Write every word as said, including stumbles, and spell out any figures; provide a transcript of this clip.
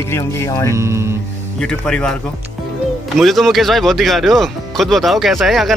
दिख रही होंगी हमारे यूट्यूब परिवार को। मुझे तो मुकेश भाई बहुत दिखा रहे हो, खुद बताओ कैसा है यहाँ का।